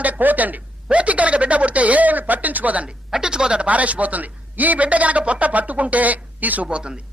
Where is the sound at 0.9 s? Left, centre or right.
Right.